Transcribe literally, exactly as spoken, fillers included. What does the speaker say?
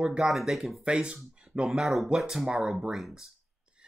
Lord God, and they can face no matter what tomorrow brings.